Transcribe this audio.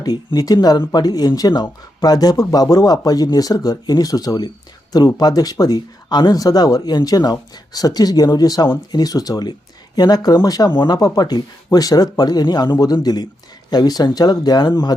नितीन नारायण पाटील यांचे नाव प्राध्यापक बाबुराव आप्पाजी नेसरकर यांनी सुचवले, तर उपाध्यक्षपदी आनंद सदावर यांचे नाव सतीश गेनोजी सावंत यांनी सुचवले. यांना क्रमशः मोनापा पाटील व शरद पाटील यांनी अनुमोदन दिले. यावेळी संचालक दयानंद.